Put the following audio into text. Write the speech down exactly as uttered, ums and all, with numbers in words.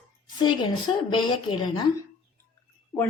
ಸಿಹಿಗೆಣಸು ಬೇಯಕ್ಕೆ ಇಡೋಣ. ಒಣ.